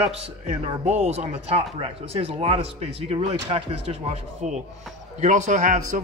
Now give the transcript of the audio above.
Cups and our bowls on the top rack, so it saves a lot of space. You can really pack this dishwasher full. You could also have silver.